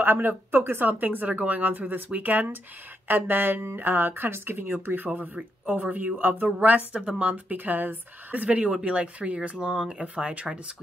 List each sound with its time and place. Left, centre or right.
0.0 s speech: right
6.9 s a woman's voice: right